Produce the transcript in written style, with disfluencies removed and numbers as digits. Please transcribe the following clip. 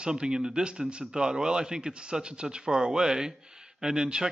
Something in the distance and thought, well, I think it's such and such far away, and then checked.